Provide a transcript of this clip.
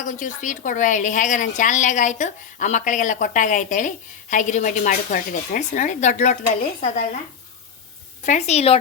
ಒಂಚೂರು ಸ್ವೀಟ್ ಕೊಡುವ ಹೇಳಿ, ಹೇಗೆ ನನ್ನ ಚಾನಲ್ನಾಗ ಆಯಿತು, ಆ ಮಕ್ಕಳಿಗೆಲ್ಲ ಕೊಟ್ಟಾಗ ಆಯ್ತು ಹೇಳಿ ಹೈಗಿರಿ ಮಡ್ಡಿ ಮಾಡಿ ಹೊರಟಿದೆ ಫ್ರೆಂಡ್ಸ್. ನೋಡಿ, ದೊಡ್ಡ ಲೋಟದಲ್ಲಿ ಸಾಧಾರಣ ಫ್ರೆಂಡ್ಸ್, ಈ ಲೋಟ.